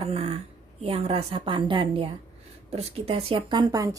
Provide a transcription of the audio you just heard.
Yang rasa pandan ya. Terus kita siapkan panci.